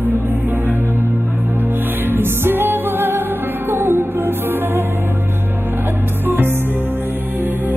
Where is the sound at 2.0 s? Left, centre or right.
Right.